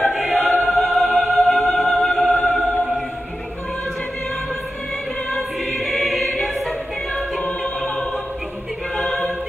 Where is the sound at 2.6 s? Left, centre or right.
Left.